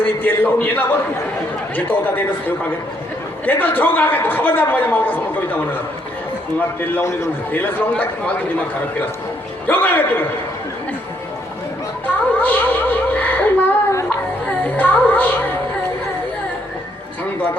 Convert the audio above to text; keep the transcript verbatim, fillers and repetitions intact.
तेल लावून ये ना बरं. जिथं होता तेच ठेव कागद, तेच ठेव कागद. खबरदार माझ्या मालकासमोर कविता म्हणाला. पुन्हा तेल लावून येतो म्हणजे तेलच लावून टाक, मला दिमाग खराब केला असता. ठेव कागद तिकडं. सांगतो आता.